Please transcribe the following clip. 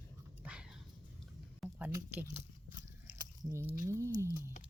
ไป น้องขวัญนี่เก่ง นี่